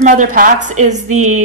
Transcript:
Other packs is the